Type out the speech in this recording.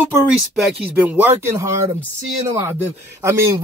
Respect. He's been working hard. I'm seeing him. I mean,